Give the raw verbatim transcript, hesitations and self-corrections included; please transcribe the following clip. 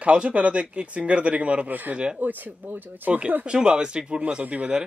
ખાઓ છો? પહેલા તો એક એક સિંગર તરીકે મારો પ્રશ્ન છે. ઓછું, બહુ જ ઓછું. ઓકે, શું ભાવે સ્ટ્રીટ ફૂડમાં સૌથી વધારે?